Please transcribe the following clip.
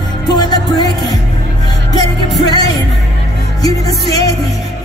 Pulling the breaking, better get praying. You need the saving.